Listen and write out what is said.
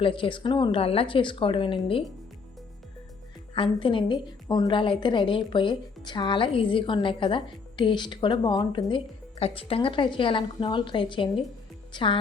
చేసుకుని ఉండ్రాల్లా చేసుకోవడమేనండి. అంతేనండి, ఉండ్రాలు అయితే రెడీ అయిపోయాయి. చాలా ఈజీగా ఉన్నాయి కదా, టేస్ట్ కూడా బాగుంటుంది. ఖచ్చితంగా ట్రై చేయాలనుకున్న వాళ్ళు ట్రై చేయండి.